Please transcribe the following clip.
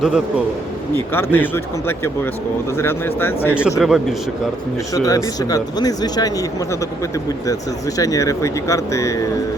Додатково. Ні, карти Більше. йдуть в комплекті обов'язково до зарядної станції. А якщо треба більше карт, ніж Якщо треба більше карт, стандарт? вони звичайні, їх можна докупити будь-де. Це звичайні RFID карти.